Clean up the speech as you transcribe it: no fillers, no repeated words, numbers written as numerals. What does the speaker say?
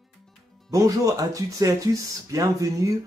Bonjour à toutes et à tous, bienvenue.